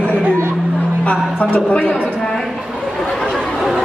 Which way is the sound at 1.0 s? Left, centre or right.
Left.